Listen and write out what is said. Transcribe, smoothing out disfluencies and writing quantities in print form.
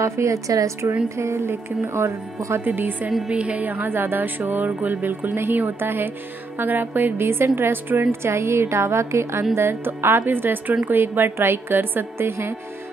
काफ़ी अच्छा रेस्टोरेंट है लेकिन और बहुत ही डिसेंट भी है। यहाँ ज़्यादा शोर गुल बिल्कुल नहीं होता है। अगर आपको एक डिसेंट रेस्टोरेंट चाहिए इटावा के अंदर तो आप इस रेस्टोरेंट को एक बार ट्राई कर सकते हैं।